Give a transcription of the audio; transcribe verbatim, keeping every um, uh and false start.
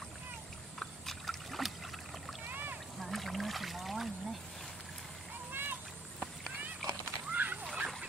បានជាមួយសម្លនេះ។